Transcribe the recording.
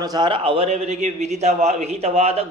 ಅವರವರಿಗೆ ವಿಹಿತವಾದ.